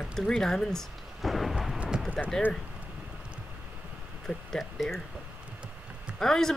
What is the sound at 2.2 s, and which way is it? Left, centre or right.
Speech, centre.